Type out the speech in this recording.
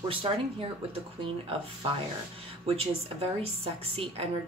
We're starting here with the Queen of Fire, which is a very sexy energy.